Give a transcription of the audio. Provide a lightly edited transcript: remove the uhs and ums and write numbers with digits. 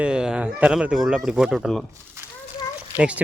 தென்னை மரத்துக்கு உள்ளே அப்படி போட்டு விட்டுறணும். நெக்ஸ்ட்டு.